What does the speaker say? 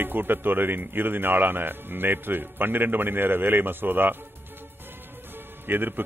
கூட்டத்தொடரின் இறுதி நாளான நேற்று 12 மணி நேர வேலை மசோதா எதிர்ப்பு.